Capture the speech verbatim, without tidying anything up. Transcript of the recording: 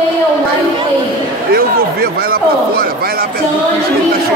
Eu vou ver, vai lá pra fora, vai lá perto do Chris que ele tá chegando.